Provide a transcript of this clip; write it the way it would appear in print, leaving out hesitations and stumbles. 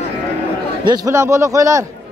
Nechi puldan bo'ldi qo'ylar?